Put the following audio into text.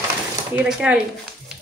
Πήρα κι άλλη.